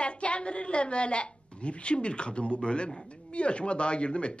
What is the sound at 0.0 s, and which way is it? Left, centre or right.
A woman's voice, left.